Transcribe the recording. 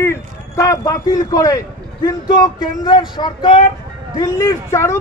তা বাতিল করে, কিন্তু কেন্দ্রের সরকার দিল্লির চারু।